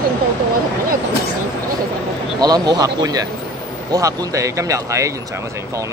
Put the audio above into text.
報告啊，同埋呢個近年案咧，其實我諗好客觀嘅，好客觀地，今日喺現場嘅情況。